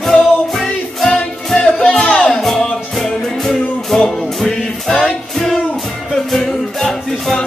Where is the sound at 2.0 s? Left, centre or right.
Left.